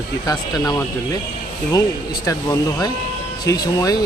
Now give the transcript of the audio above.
কি কাজটা নামার জন্যে, এবং স্টার্ট বন্ধ হয়। সেই সময়।